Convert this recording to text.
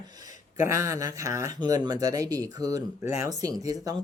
กล้านะคะ เงินมันจะได้ดีขึ้น แล้วสิ่งที่จะต้อง